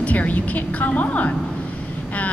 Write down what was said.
You can't come on.